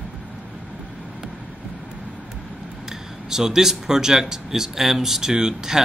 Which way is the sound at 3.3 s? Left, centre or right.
Centre.